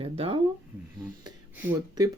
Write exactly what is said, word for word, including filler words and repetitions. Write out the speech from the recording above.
Виглядало. Угу. От, ти.